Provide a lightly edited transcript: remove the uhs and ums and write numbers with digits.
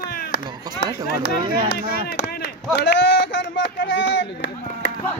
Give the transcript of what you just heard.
कसला आहे? कडक.